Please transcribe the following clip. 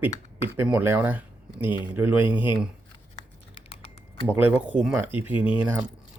ปิดไปหมดแล้วนะ นี่รวยๆเฮงๆ บอกเลยว่าคุ้มอ่ะ EP นี้นะครับ